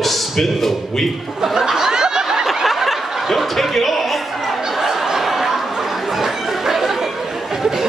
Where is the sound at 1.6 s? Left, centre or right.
Centre.